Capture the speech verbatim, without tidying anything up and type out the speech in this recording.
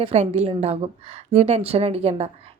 ഫ്രണ്ടിലുണ്ടാകും, നീ ടെൻഷൻ അടിക്കണ്ട.